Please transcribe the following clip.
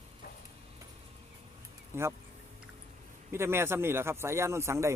นี่ครับ มีแต่แม่ซ้ำนี่แหละครับ สายยา โนนสังได้